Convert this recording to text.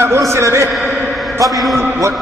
أرسل به قبلوا.